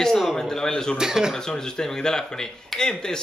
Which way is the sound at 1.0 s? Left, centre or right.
Centre.